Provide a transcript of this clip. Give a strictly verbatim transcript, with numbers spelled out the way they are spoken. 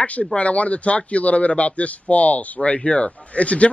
Actually, Brian, I wanted to talk to you a little bit about this falls right here. It's a different